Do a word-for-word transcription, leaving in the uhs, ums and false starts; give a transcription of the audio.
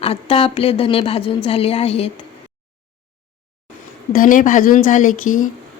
आत्ता आपले धने भाजून झाले आहेत. धने भाजून झाले की.